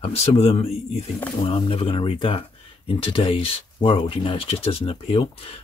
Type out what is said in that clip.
Some of them you think, well, I'm never going to read that in today's world, you know, it just doesn't appeal.